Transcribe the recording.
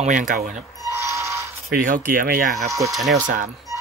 ไปอย่างเก่าก่อนครับ วิธีเข้าเกียร์ไม่ยากครับ กด Channel 3